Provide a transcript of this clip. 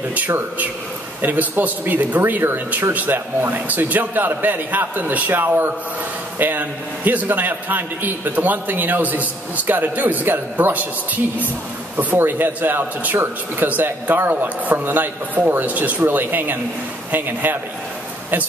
To church. And he was supposed to be the greeter in church that morning. So he jumped out of bed, he hopped in the shower, and he isn't going to have time to eat, but the one thing he knows he's got to do is he's got to brush his teeth before he heads out to church, because that garlic from the night before is just really hanging heavy. And so